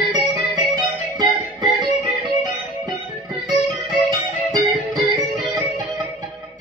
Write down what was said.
(no speech)